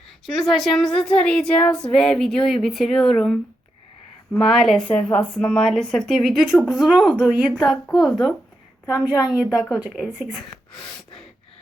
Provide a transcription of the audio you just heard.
Şimdi saçlarımızı tarayacağız ve videoyu bitiriyorum. Maalesef, aslında maalesef diye video çok uzun oldu. 7 dakika oldu. Tam şu an 7 dakika olacak. 58.